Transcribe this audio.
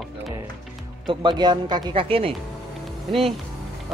Oke. Untuk bagian kaki-kaki nih, ini.